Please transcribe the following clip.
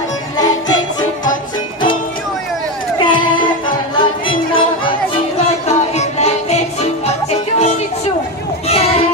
Ületetsi. Käe kallal kinno katsi, rajka ületetsi. És gyorsítsunk!